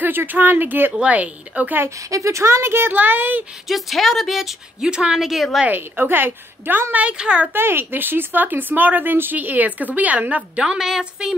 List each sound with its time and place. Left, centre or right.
0.0 s a woman's voice: right
0.9 s speech: right
2.0 s speech: right
2.9 s a woman's voice: right
3.6 s speech: centre
4.8 s a woman's voice: centre
5.7 s a woman's voice: right; by 7.4 s centre
7.5 s a woman's voice: right; by 11.3 s centre